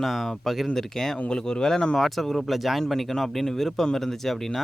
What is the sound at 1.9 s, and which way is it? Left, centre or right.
Speech, centre.